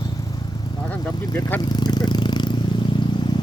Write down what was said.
ปลาข้างดำกินเบ็ดขั้น